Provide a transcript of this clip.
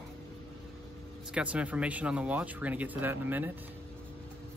It's got some information on the watch. We're gonna get to that in a minute.